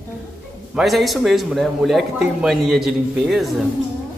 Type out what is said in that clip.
Mas é isso mesmo, né? Mulher que tem mania de limpeza.